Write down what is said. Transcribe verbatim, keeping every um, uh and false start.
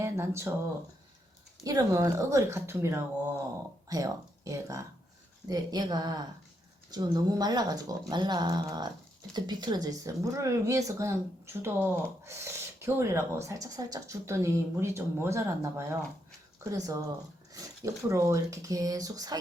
난초 이름은 어거리 카툼이라고 해요. 얘가. 근데 얘가 지금 너무 말라가지고 말라 비틀어져 있어요. 물을 위에서 그냥 주도 겨울이라고 살짝살짝 줬더니 물이 좀 모자랐나 봐요. 그래서 옆으로 이렇게 계속 사.